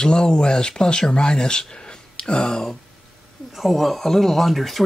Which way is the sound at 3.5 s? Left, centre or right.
Centre.